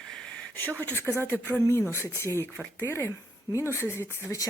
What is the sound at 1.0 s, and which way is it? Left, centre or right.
Speech, left.